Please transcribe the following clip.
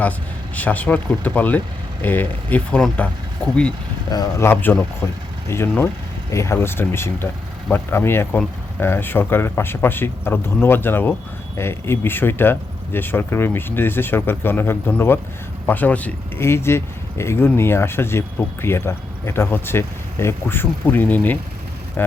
গাছ চাষাবাদ করতে পারলে এই ফলনটা খুবই লাভজনক হয়। এই জন্যই এই হারভেস্টার মেশিনটা। বাট আমি এখন সরকারের পাশাপাশি আরও ধন্যবাদ জানাবো এই বিষয়টা যে সরকার এই মেশিনটা দিয়েছে, সরকারকে অনেক অনেক ধন্যবাদ। পাশাপাশি এই যে এগুলো নিয়ে আসার যে প্রক্রিয়াটা, এটা হচ্ছে কুসুমপুর ইউনিয়নে।